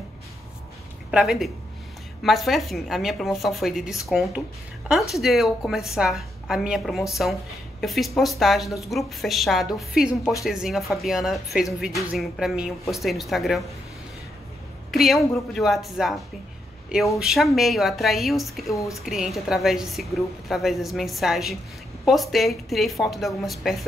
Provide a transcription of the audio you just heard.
Pra vender. Mas foi assim, a minha promoção foi de desconto. Antes de eu começar a minha promoção, eu fiz postagem nos grupos fechados, fiz um postzinho, a Fabiana fez um videozinho pra mim, eu postei no Instagram. Criei um grupo de WhatsApp, eu chamei, eu atraí os clientes através desse grupo, através das mensagens. Postei, tirei foto de algumas peças.